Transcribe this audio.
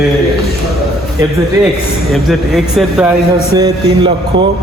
FZ x এর price হচ্ছে 3 লক্ষ।